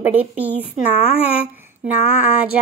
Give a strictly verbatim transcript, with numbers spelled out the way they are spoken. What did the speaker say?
बड़े पीस ना है ना आ जाए।